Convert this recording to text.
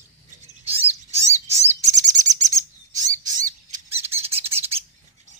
(no speech)